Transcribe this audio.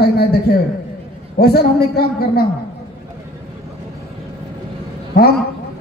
नहीं देखे वैसा हमने काम करना। हम।